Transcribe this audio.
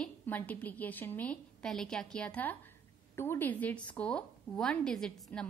Multiplication में पहले क्या किया था, 2 डिजिट्स को 1 डिजिट।